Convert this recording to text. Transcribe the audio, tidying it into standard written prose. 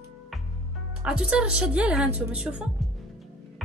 عرفتوا حتى الرشه ديالها نتوما شوفوا.